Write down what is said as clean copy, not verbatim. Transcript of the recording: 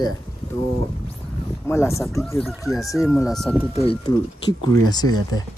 To moi la sathi ke rukhi ase, moi la sathi to etu ki kuri ase yate?